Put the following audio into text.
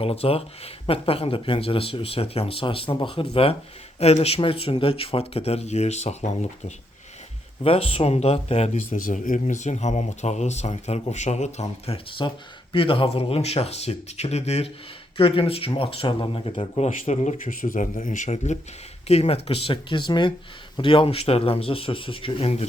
Qalacaq. Mətbəxin də pəncərəsi öz həyətyanı sahəsinə baxır və əyləşmək üçün də kifayət qədər yer saxlanılıbdır. Və sonda, dəyərli izləyicilər, evimizin hamam otağı, sanitar qovşağı, tam təchizat. Bir daha vurğulayım, şəxsi tikilidir. Gördüyünüz kimi aksesuarlarına qədər quraşdırılıb, kürsü üzərində inşa edilib. Qiymət 48 min. Real müştərilərimizə sözsüz ki, endirim.